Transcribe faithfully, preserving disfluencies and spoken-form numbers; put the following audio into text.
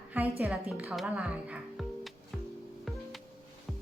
ให้เจลาตินเขาละลายค่ะ